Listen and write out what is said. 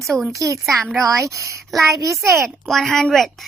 0-300 ลายพิเศษ 100